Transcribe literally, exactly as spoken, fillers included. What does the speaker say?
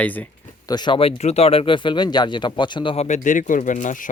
তো সবাই দ্রুত অর্ডার করে ফেলবেন, যার যেটা পছন্দ হবে দেরি করবেন না।